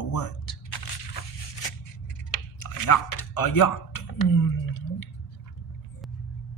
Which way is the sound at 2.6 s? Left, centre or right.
Left.